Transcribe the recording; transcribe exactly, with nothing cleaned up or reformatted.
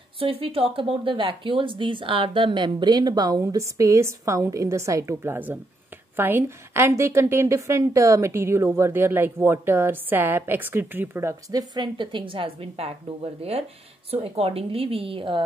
So if we talk about the vacuoles, these are the membrane bound space found in the cytoplasm. Fine. And they contain different uh, material over there like water, sap, excretory products, different things has been packed over there. So accordingly we uh,